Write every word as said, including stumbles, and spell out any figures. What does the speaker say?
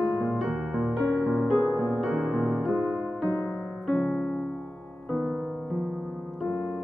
(no speech)